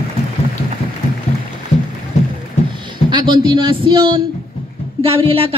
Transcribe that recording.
A continuación, Gabriela.